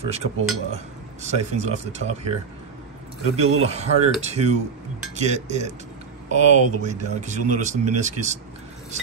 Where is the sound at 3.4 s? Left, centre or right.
Right.